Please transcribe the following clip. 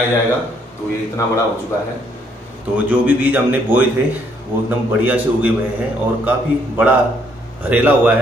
जाएगा। तो ये इतना बड़ा हो चुका है। तो जो भी बीज हमने बोए थे वो एकदम बढ़िया से उगे हुए हैं और काफ़ी बड़ा हरेला हुआ है।